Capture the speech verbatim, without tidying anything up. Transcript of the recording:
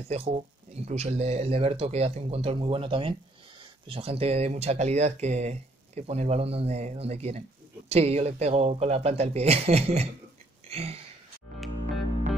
Ceju, incluso el de, el de Berto, que hace un control muy bueno también. Pues son gente de mucha calidad que, que pone el balón donde, donde quieren. Sí, yo le pego con la planta del pie.